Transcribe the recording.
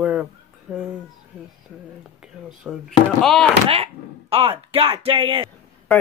Where oh, that! Oh, god dang it!